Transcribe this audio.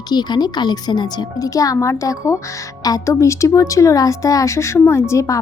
কি এখানে কালেকশন আছে। এদিকে আমার দেখো এত বৃষ্টি পড়ছিল রাস্তায় আসার সময় যে।